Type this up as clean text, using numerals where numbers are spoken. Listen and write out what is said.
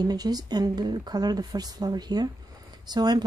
Images and color the first flower here. So I'm